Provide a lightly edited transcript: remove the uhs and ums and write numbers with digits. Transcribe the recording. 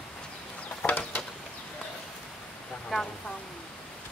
Cân xong.